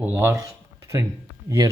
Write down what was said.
Olar. Bütün yer.